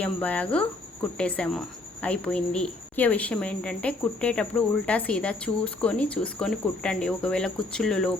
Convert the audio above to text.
Bag కుట్టేసాము, అయిపోయింది. ముఖ్య విషయం ఏంటంటే కుట్టేటప్పుడు ఉల్టా సీదా చూసుకొని చూసుకొని కుట్టండి. ఒకవేళ కుచ్చుళ్ళు.